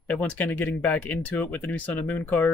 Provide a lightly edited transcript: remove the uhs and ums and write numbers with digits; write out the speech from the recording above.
Everyone's kind of getting back into it with the new Sun and Moon card.